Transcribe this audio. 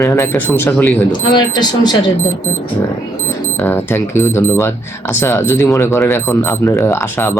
এখন একটা সংসার হলেই হলো। আমার একটা সংসারের দরকার। হ্যাঁ, thank you, ধন্যবাদ। আচ্ছা, যদি মনে করেন এখন আপনার আশা।